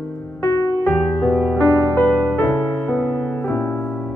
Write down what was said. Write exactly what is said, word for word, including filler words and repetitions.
(no speech)